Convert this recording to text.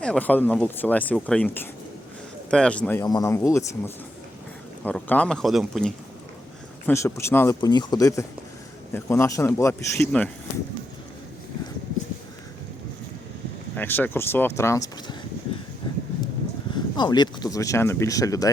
І виходимо на вулицю Лесі Українки. Теж знайома нам вулиця. Ми роками ходимо по ній. Ми ще починали по ній ходити, як вона ще не була пішохідною. А як ще курсував транспорт. А влітку тут, звичайно, більше людей.